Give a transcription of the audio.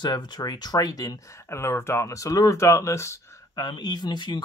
Observatory, Trading, and Lure of Darkness. So Lure of Darkness, even if you